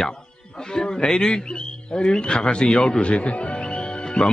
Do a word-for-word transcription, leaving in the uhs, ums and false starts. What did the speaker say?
Ja. Hey, nu. Hey, nu. Ga vast in je auto zitten. Want